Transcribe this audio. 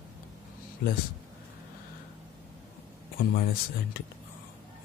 plus 1 minus sin theta.